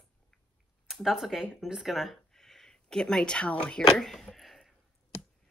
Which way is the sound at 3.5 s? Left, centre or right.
Left.